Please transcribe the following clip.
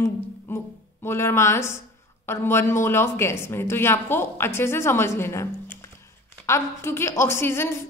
Molar mass और 1 mole of gas में। तो ये आपको अच्छे से समझ लेना है। अब क्योंकि ऑक्सीजन